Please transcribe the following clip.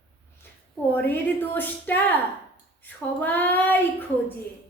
পরের দোষটা সবাই খোঁজে।